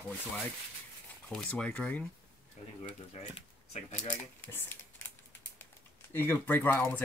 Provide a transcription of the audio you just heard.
Holy swag. Holy swag dragon. Everything's worthless, right? It's like a Pendragon. Yes. You can break right almost.